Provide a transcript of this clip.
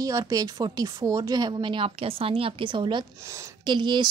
और पेज 44 जो है वो मैंने आपकी आसानी, आपकी सहूलत के लिए।